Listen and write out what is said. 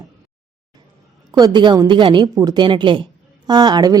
కొద్దిగా ఉందిగాని పూర్తయినట్లే. ఆ అడవి.